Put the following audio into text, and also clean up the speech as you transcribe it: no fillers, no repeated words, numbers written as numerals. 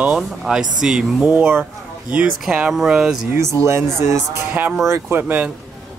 I see more used cameras, used lenses, camera equipment.